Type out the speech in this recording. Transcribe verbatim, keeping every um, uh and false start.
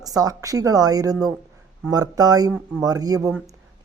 സാക്ഷികളായിരുന്നു മർത്തായും മറിയവും.